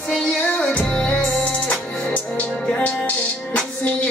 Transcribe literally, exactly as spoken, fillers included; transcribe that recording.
Missing you again. Missing you.